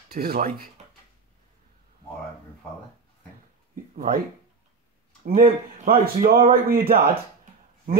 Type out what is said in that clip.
Dislike. I'm alright with my father, I think. Right. Name. Right, so you're alright with your dad.